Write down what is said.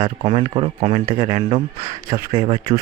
আর comment করো, comment থেকে random subscriber choose.